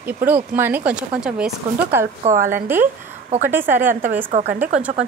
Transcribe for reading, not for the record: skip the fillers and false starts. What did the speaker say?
ఇప్పుడు ఉప్మాని కొంచెం కొంచెం వేసుకుంటూ కలుపుకోవాలండి. ఒకటేసారి అంత వేసుకోకండి, కొంచెం కొంచెం.